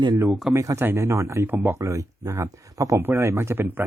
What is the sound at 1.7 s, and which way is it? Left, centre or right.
Speech, right.